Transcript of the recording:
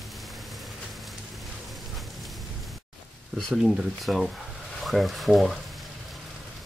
The cylinder itself have four